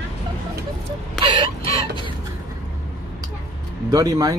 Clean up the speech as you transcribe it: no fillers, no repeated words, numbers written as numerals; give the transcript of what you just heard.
Dottie Mine.